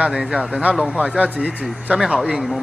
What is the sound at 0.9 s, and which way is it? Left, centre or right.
Speech, right.